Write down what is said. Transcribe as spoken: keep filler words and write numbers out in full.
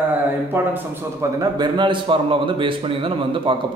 Important sums வந்து பார்த்தீங்கன்னா பெர்னாலிஸ் formula வந்து பேஸ் பண்ணி தான் நம்ம வந்து பார்க்க.